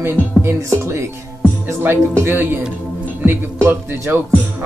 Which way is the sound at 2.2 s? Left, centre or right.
Right.